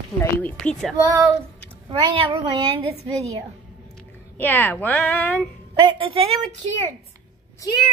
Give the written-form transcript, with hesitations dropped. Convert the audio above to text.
Now you eat pizza. Well, right now we're going to end this video. Yeah, one. Wait, let's end it with cheers. Cheers!